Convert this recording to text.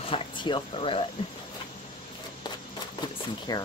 Lacteol through it. Give it some care.